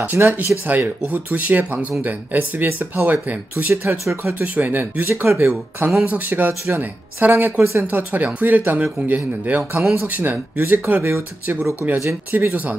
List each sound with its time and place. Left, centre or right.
0.0 s speech: right
6.0 s speech: right
11.0 s speech: right
11.8 s speech: right